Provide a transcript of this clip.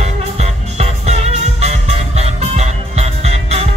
(no speech)